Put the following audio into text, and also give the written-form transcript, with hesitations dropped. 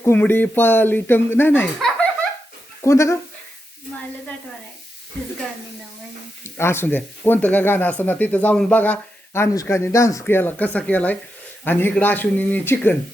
कोंबडी पाली टंग, नाही नाही, कोणतं का? मलाच आठवण आहे तेच गाणं नाव आहे. असू द्या, कोणतं का गाणं असं ना, तिथं जाऊन बघा अनुष्काने डान्स केला कसा केलाय. आणि इकडं अश्विनीने चिकन.